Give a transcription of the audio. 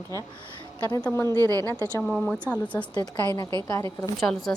कारण इथं मंदिर आहे ना, त्याच्यामुळं मग चालूच असते काही ना काही कार्यक्रम चालूच.